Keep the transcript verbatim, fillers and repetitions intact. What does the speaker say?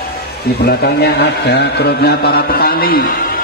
Di belakangnya ada krotnya para petani.